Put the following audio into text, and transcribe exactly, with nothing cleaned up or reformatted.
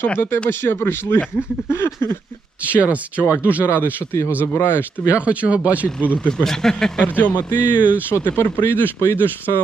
Щоб до тебе ще прийшли. Ще раз, чувак, дуже радий, що ти його забираєш. Я хоч його бачити буду тепер. Артем, а ти що, тепер прийдеш, поїдеш в.